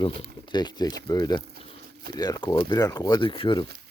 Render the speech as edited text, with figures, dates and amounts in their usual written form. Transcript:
Tek tek böyle birer kova birer kova döküyorum.